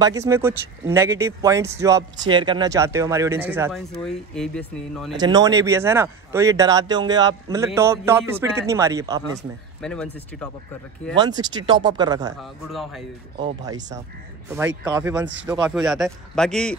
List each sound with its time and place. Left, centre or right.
0.0 s speech: centre
5.1 s speech: centre
9.8 s speech: centre
11.1 s speech: centre
12.4 s speech: centre
15.0 s speech: centre